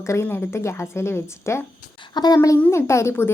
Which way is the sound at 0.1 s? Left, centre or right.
Left.